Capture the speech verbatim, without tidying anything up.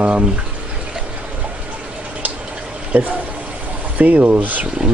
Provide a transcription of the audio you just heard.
Um, it feels.